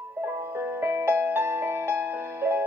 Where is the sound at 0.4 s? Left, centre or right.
Right.